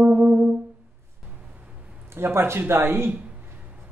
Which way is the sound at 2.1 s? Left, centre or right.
Right.